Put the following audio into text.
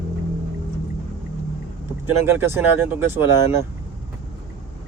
Pag tinanggal kasi natin ito guys, wala na.